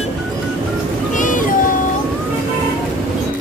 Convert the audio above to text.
Hello.